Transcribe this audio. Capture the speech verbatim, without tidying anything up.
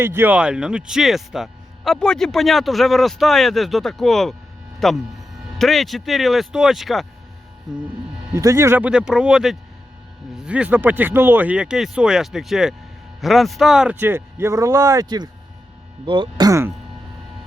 Ідеально, ну чиста. А потім, понятно, вже виростає десь до такого там три-чотири листочка. І тоді вже буде проводити, звісно, по технології, який соняшник, чи Грандстар, чи Євролайтінг. Бо.